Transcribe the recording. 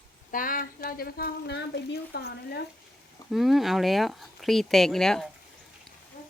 ตาเราจะไปเข้าห้องน้ำไปบิ้วต่อเลยแล้ว เอาแล้ว คลี่แตกอีกแล้ว